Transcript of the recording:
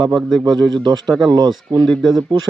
পাক দেখবা যে ওই যে 10 টাকার লস কোন দিক দিয়ে যে পোষায়।